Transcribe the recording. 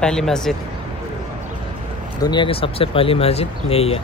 पहली मस्जिद, दुनिया की सबसे पहली मस्जिद यही है।